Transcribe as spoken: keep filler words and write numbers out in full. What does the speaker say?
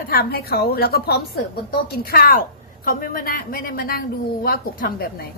ทำให้เขาแล้วก็พร้อมเสิร์ฟบนโต๊ะกินข้าว เขาไม่มานั่งไม่ได้มานั่งดูว่ากบทำแบบไหน